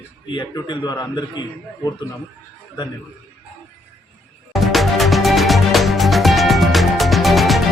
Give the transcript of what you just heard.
ఈ యాక్టివిటీల ద్వారా అందరికీ కోరుతున్నాము. ధన్యవాదాలు.